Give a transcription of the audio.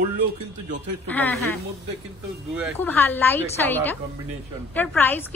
পরলেও কিন্তু যথেষ্ট ভালো। এর মধ্যে কিন্তু দু এক খুব লাইট শাড়িটা। কম্বিনেশন। এটার প্রাইস?